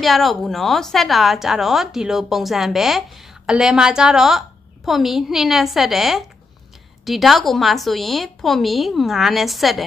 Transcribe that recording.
ပြတော့ဘူးနော်။ဆက်တာကြတော့ဒီလိုပုံစံပဲ။အလဲမှာကြတော့ဖွင့်ပြီး2နဲ့ဆက်တယ်။ဒီတောက်ကိုမှဆိုရင်ဖွင့်ပြီး5နဲ့ဆက်တယ်။